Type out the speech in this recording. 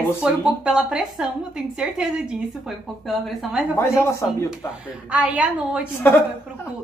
Foi um pouco pela pressão, eu tenho certeza disso, foi um pouco pela pressão, mas eu falei Mas ela sim. sabia o que estava perdendo. Aí à noite a gente foi pro culto.